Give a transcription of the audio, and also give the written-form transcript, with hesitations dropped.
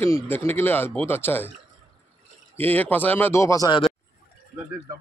देखने के लिए बहुत अच्छा है। ये एक फंसाया, मैं दो फंसाया।